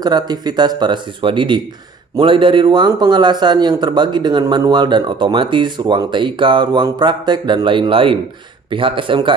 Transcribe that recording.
Kreativitas para siswa didik. Mulai dari ruang pengelasan yang terbagi dengan manual dan otomatis, ruang TIK, ruang praktek, dan lain-lain. Pihak SMK.